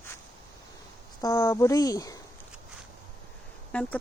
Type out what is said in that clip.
สตรอเบอรี่ นั่นก็